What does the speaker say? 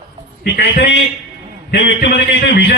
की काहीतरी या व्यक्तीमध्ये काहीतरी विजन.